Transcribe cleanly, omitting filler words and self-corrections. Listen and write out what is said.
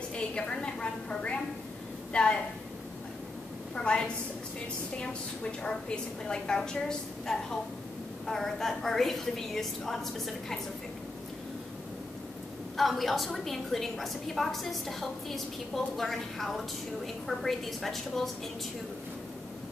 A government-run program that provides food stamps, which are basically like vouchers that help or that are able to be used on specific kinds of food. We also would be including recipe boxes to help these people learn how to incorporate these vegetables into